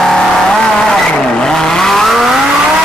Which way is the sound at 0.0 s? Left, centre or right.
Centre.